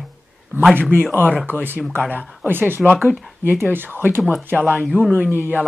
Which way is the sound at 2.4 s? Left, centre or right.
Right.